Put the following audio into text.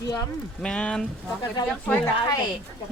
แม่น กระเทียมซอยตะไคร้